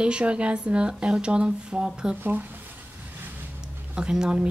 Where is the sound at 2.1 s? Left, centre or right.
Right.